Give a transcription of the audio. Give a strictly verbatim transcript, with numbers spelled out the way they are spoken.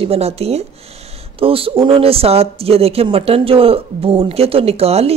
बनाती हैं। तो उस उन्होंने साथ ये देखे मटन जो भून के तो निकाल।